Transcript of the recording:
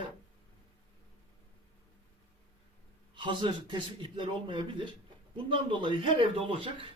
Hazır tesbih ipleri olmayabilir. Bundan dolayı her evde olacak.